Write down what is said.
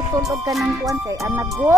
Tulog ka ng kuan kay anago.